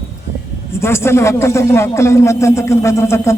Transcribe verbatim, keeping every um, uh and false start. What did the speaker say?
ಈ ದೇಶದಲ್ಲಿ ಒಕ್ಕಲ್ತನ ಒಕ್ಕಲಿಗರ ಮಧ್ಯಂತಕ್ಕಂಥ ಬಂದಿರತಕ್ಕಂಥ.